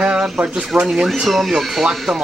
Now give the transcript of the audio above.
By just running into them, you'll collect them